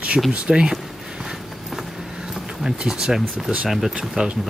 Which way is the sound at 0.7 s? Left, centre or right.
Centre.